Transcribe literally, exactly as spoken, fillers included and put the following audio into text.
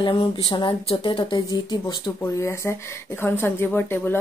মোৰ বিচনাত য'তে ত'তে যি টি বস্তু পৰি আছে। এইখন সঞ্জীৱৰ টেবুলত।